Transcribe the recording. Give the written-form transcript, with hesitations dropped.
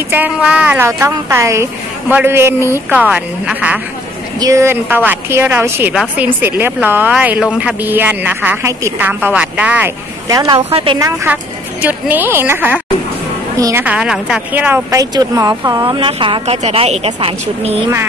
แจ้งว่าเราต้องไปบริเวณนี้ก่อนนะคะ ยื่นประวัติที่เราฉีดวัคซีนเสร็จเรียบร้อย ลงทะเบียนนะคะ ให้ติดตามประวัติได้ แล้วเราค่อยไปนั่งพักจุดนี้นะคะ นี่นะคะ หลังจากที่เราไปจุดหมอพร้อมนะคะ ก็จะได้เอกสารชุดนี้มา